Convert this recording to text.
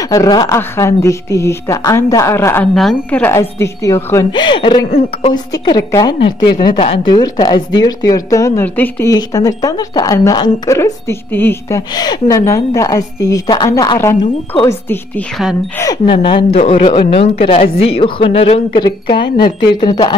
Ra achan dichti hichta anda ara anankara as dichti ochon ring ostikara kanar tirnata andurta as dirti ortanar dichti hichta nartanarta ana ankaros dichti hichta nananda as dichta ana aranunko os dichti khan nanando oro ononkara azi uchonaronkara kanar tirnata.